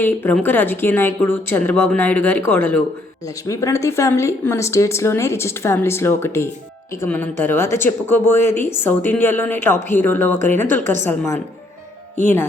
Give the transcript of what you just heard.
ప్రముఖ రాజకీయ నాయకుడు చంద్రబాబు నాయుడు గారి కోడలు. లక్ష్మీ ప్రణతి ఫ్యామిలీ మన స్టేట్స్లోనే రిచెస్ట్ ఫ్యామిలీస్లో ఒకటి. ఇక మనం తరువాత చెప్పుకోబోయేది సౌత్ ఇండియాలోనే టాప్ హీరోలో ఒకరైన దుల్కర్ సల్మాన్. ఈయన.